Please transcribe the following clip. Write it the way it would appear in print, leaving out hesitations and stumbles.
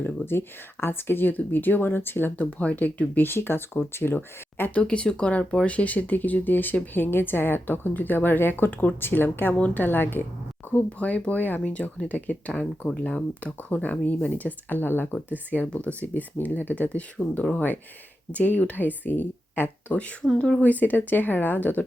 বুঝি। আজকে যেহেতু ভিডিও বানাচ্ছিলাম তো ভয়টা একটু বেশি কাজ করছিল। এত কিছু করার পর শেষের দিকে যদি এসে ভেঙে যায় আর তখন যদি আবার রেকর্ড করছিলাম কেমনটা লাগে। খুব ভয়ে ভয়ে আমি যখন এটাকে টার্ন করলাম তখন আমি মানে জাস্ট আল্লাহ আল্লাহ করতেছি আর বলতেছি বিসমিল্লাহটা যাতে সুন্দর হয়। যেই উঠাইছি এত সুন্দর হয়েছে এটা চেহারা, যত।